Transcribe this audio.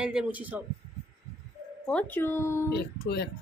দিয়ে মুছি সব। পচু। একটু।